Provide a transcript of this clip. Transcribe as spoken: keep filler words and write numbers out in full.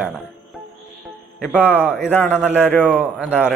ആണ്. ഇപ്പോൾ ഇതാണ് നല്ലൊരു എന്താ പറയുക.